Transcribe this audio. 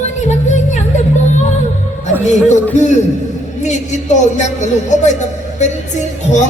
นี่มันคือหยังจ้ะปู่ อันนี้ก็คือมีดอิโต้ยักษ์กับลูกเอาไปแต่เป็นสิ่งของ